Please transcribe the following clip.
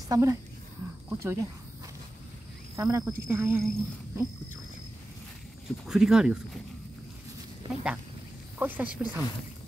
侍。こっちおいで。侍こっち来て、はいはい。はい、こっちこっち。ちょっと栗があるよ、そこ。はい、だ。こ久しぶり、侍。